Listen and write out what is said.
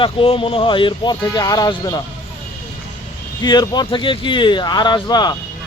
কো মনে হয় এরপর থেকে আর আসবে না কি? এরপর থেকে কি আর আসবা?